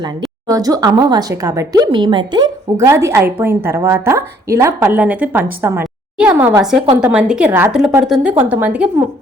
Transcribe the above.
అండి. రోజు అమావాస్య కాబట్టి మేమైతే ఉగాది అయిపోయిన తర్వాత ఇలా పళ్ళు అనేది పంచుతామండి. ఈ అమావాస్య కొంతమందికి రాత్రులు పడుతుంది, కొంతమందికి.